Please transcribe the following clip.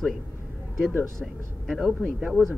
Did those things. And openly, that wasn't.